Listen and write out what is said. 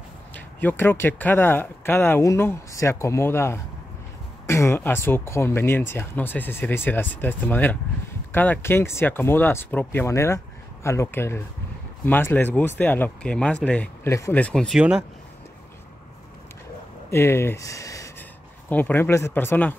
Yo creo que cada uno se acomoda a su conveniencia. No sé si se dice de esta manera. Cada quien se acomoda a su propia manera, a lo que más les guste, a lo que más les funciona. Como por ejemplo esta persona.